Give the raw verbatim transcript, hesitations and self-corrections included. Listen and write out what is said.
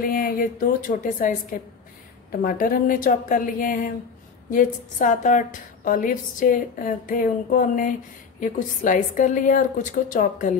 लिए हैं। ये दो छोटे साइज़ के टमाटर हमने चॉप कर लिए हैं। ये सात आठ ऑलिव्स थे, उनको हमने ये कुछ स्लाइस कर लिया और कुछ को चॉप कर लिया।